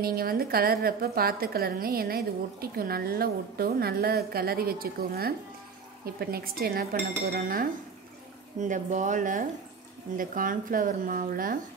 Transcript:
நீங்கள் வந்து கலர்றப்ப பார்த்து கலருங்க, ஏன்னா இது ஒட்டிக்கும், நல்லா ஒட்டும். நல்லா கிளறி வச்சுக்கோங்க. இப்போ நெக்ஸ்ட்டு என்ன பண்ண போகிறோன்னா, இந்த பாலை இந்த கார்ன்ஃப்ளவர் மாவில்.